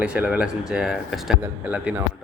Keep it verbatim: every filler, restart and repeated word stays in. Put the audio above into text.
மலேசியாவில் வேலை செஞ்ச கஷ்டங்கள் எல்லாத்தையும் நான்.